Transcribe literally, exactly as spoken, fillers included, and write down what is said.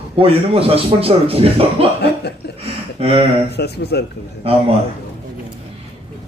ஓ, என்னமோ சஸ்பென்ஸா வச்சிருக்காங்க. சஸ்பென்ஸாக இருக்குது. ஆமா.